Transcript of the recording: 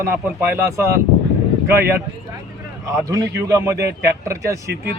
आपण पाहिला असाल का या आधुनिक युगामध्ये ट्रॅक्टरच्या शेतीत.